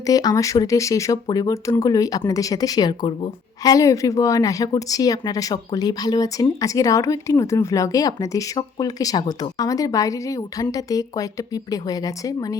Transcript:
আমার শরীরের সেই সব পরিবর্তনগুলোই আপনাদের সাথে শেয়ার করব। হ্যালো এভরিওয়ান, আশা করছি আপনারা সকলেই ভালো আছেন। আজকের আরও একটি নতুন ভ্লগে আপনাদের সকলকে স্বাগত। আমাদের বাইরের এই উঠানটাতে কয়েকটা পিঁপড়ে হয়ে গেছে, মানে।